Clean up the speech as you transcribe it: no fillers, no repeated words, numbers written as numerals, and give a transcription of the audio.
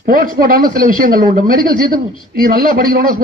Sports கோட்டான்னு சில விஷயங்கள் உண்டு. மெடிக்கல் சீட்டு நல்லா படிக்கிறோம்னா.